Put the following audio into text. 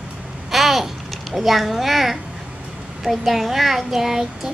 Pedangnya aja.